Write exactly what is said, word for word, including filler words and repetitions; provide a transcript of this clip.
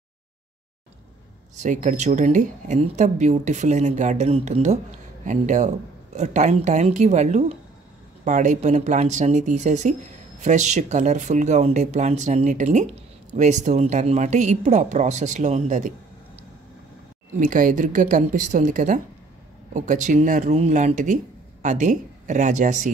So ఇక్కడ చూడండి ఎంత బ్యూటిఫుల్ అయిన గార్డెన్ ఉంటుందో. అండ్ టైం టైంకి వాళ్ళు పాడైపోయిన ప్లాంట్స్ అన్నీ తీసేసి ఫ్రెష్ కలర్ఫుల్గా ఉండే ప్లాంట్స్ అన్నిటిని వేస్తూ ఉంటారనమాట. ఇప్పుడు ఆ ప్రాసెస్లో ఉంది అది. మీకు ఆ ఎదురుగ్గా కనిపిస్తుంది కదా ఒక చిన్న రూమ్ లాంటిది, అదే రాజాసీట్.